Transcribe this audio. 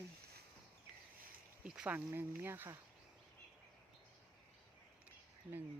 อีกฝั่งหนึ่งเนี่ยค่ะ หนึ่ง